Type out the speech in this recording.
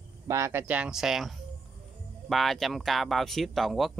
Ba cái trang sen 300k bao ship toàn quốc.